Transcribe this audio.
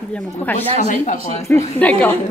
Bien, bon courage. Je travaille pas pour l'instant. D'accord.